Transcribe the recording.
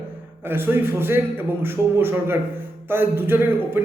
সইফ হোসেন এবং সৌম্য সরকার, তাদের দুজনের ওপেনিং।